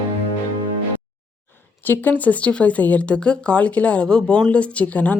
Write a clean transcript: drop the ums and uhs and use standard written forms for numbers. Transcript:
Chicken 65 செய்யறதுக்கு 1/4 kilo அளவு boneless சிக்கனை.